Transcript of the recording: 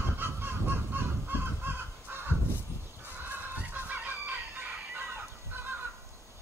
(no speech)